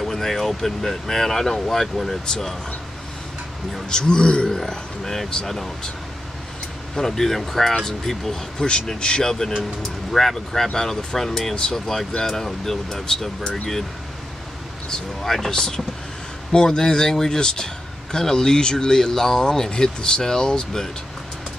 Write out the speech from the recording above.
When they open, but man, I don't like when it's, you know, just, man, 'cause I don't do them crowds and people pushing and shoving and grabbing crap out of the front of me and stuff like that. I don't deal with that stuff very good. So I just, more than anything, we just kind of leisurely along and hit the cells, but